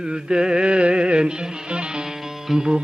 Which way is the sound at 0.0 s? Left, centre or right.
Right.